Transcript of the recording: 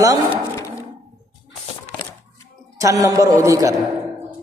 4 নম্বর অধিকার।